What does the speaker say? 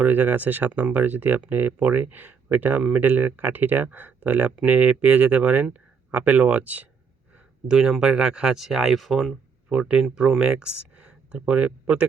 ওই জায়গায় আছে 7 নম্বরে যদি আপনি পরে ওইটা মিডলের কাঠিটা, তাহলে আপনি পেয়ে যেতে পারেন আপেল ওয়াচ। 2 নম্বরে রাখা আছে iPhone 14 pro max. তারপরে প্রত্যেক।